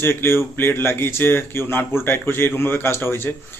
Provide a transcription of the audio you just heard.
কেউ প্লেট লাগিয়েছে, কেউ nut bolt tight করছে, এরকমভাবে কাজটা হয়েছে।